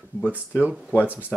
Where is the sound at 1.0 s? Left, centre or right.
Centre.